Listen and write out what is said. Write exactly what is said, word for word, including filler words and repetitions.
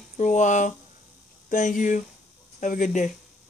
for a while. Thank you. Have a good day.